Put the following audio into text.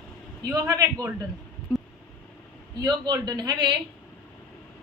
यो है बे गोल्डन, यो गोल्डन है बे।